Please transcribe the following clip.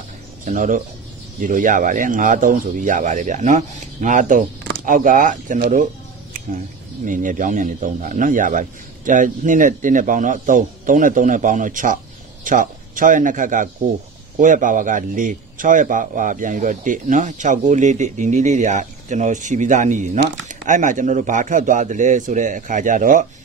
ကျွန်တော်တို့ဒီလိုရပါတယ်53ဆိုပြီးရပါတယ်ဗျနော်53အောက်ကကျွန်တော်တို့နေနေပြောင်းပြန်နေသုံးတာနော်ရပါပြီ။2နဲ့1နဲ့ပေါင်းတော့3 3နဲ့3နဲ့ပေါင်းတော့6 6 6ရဲ့နှစ်ခက်က9 9ရဲ့ပါဝါက4 6ရဲ့ပါဝါပြန်ပြီးတော့1နော်6 9 4 1ဒီနည်းလေးတွေကကျွန်တော်ရှိပြီးသားနည်းတွေနော်။အဲ့မှာကျွန်တော်တို့ဘာထွက်သွားတယ်လဲဆိုတဲ့အခါကျတော့